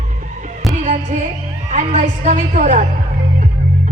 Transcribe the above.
Vilanje and Vaishnavi Thorat.